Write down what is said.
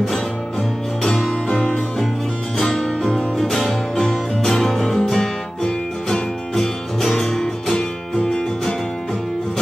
(no speech)